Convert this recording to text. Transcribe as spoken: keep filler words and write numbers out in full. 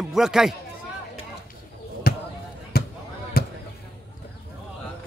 Rất hay.